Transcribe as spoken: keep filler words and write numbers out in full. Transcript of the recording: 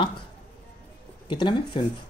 कितने में?